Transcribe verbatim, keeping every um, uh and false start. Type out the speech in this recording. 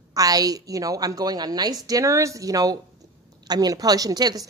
I, you know, I'm going on nice dinners, you know, I mean, I probably shouldn't say this.